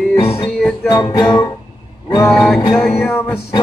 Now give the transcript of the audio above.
You see a dumb dope? Well, I tell you I'm a